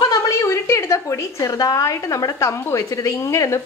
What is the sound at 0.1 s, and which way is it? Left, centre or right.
A woman's voice, left.